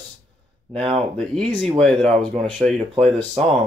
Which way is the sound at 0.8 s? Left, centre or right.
Right.